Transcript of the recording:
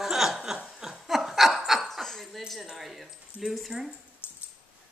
What religion are you? Lutheran.